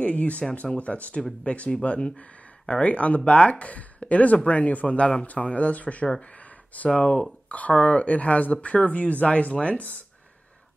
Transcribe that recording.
You Samsung with that stupid Bixby button. All right, on the back, it is a brand new phone, that I'm telling you, that's for sure. So it has the PureView Zeiss lens.